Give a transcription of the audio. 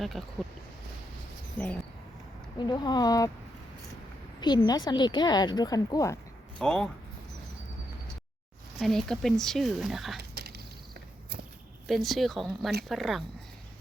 แล้วก็ขุด แล้ว Vill du ha pinne som ligger här du kan gå? Ja. อันนี้ก็เป็นชื่อนะคะ เป็นชื่อของมันฝรั่ง